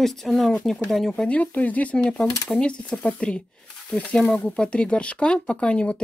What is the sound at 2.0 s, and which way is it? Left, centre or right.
Speech, centre.